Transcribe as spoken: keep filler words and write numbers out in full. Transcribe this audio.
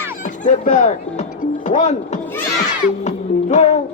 Step back. One, two.